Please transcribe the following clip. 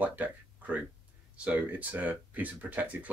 Flight deck crew. So it's a piece of protective clothing.